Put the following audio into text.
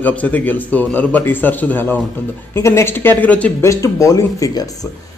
Cups అయితే గెలుస్తూ ఉన్నారు. But ఈసారి చూద్దాం ఎలా ఉంటుందో. ఇంకా నెక్స్ట్ కేటగిరీ వచ్చి best bowling figures.